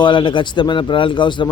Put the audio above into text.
ఖచ్చితమైన ప్రణాళిక అవసరం.